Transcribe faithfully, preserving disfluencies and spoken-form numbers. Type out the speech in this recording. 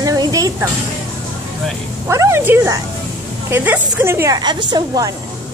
And then we date them. Right. Why don't we do that? Okay, this is gonna be our episode one.